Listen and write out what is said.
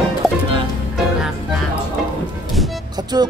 가짜요.